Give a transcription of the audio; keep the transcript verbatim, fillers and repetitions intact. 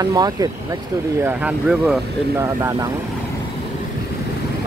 Market next to the uh, Han River in uh, Da Nang.